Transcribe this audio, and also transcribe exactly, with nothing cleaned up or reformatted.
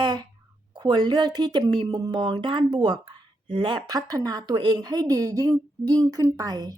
ควรเลือกที่จะมีมุมมองด้านบวกและพัฒนาตัวเองให้ดียิ่งยิ่งขึ้นไป